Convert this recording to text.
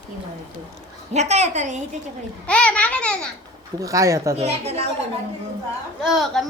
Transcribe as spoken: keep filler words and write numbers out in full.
ती म्हणायचो. ह्या काय आता रे हे त्याच्याकडे. ए, मागे नाही ना. तुका काय आता? ते आता लावलेलं मग. हो, कमी.